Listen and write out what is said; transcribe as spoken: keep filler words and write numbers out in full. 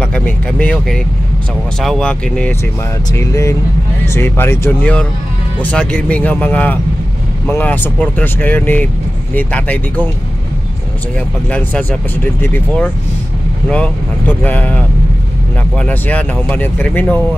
Kami kami okay sa akong asawa kini si Mads Helen, si Pare Junior, usagi mi nga mga mga supporters kayo ni ni Tatay Digong sa iyang paglansa sa presidente before, no, hantod nga nakuha na siya, nahuman yung termino.